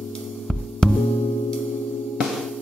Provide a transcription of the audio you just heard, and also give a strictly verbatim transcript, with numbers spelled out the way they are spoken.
(no speech)